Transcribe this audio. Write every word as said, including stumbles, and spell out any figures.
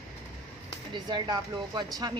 Result आप लोगों को अच्छा।